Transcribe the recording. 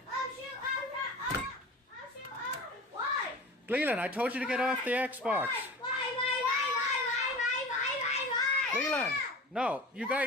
Oh, shoot, oh, oh, oh, shoot, oh, why? Leland, I told you to get off the Xbox. Why? Leland, no, you guys.